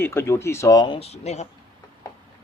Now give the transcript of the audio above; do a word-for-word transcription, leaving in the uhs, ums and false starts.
ก็อยู่ที่สองนี่ครับ